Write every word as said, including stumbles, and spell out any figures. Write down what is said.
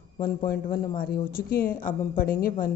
One point one हमारी हो चुकी है, अब हम पढ़ेंगे वन।